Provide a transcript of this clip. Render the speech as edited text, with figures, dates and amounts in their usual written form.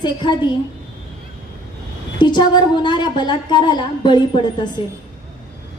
एखादी तिच्यावर होणाऱ्या बलात्काराला बळी पडत असेल.